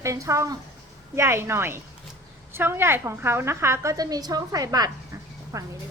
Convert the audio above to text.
เป็นช่องใหญ่หน่อย ช่องใหญ่ของเขานะคะ ก็จะมีช่องใส่บัตรอ่ะฝั่งนี้ดีกว่า